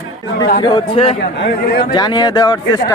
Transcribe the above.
বিক্রি হচ্ছে জানিয়ে দেওয়ার চেষ্টা।